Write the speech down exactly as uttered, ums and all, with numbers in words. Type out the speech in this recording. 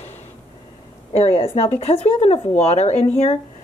areas. Now, because we have enough water in here,